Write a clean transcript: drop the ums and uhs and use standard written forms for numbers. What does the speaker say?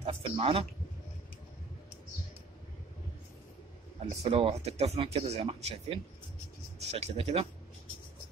تقفل معانا. هنلف له حتة تفلون كده زي ما إحنا شايفين بالشكل ده كده.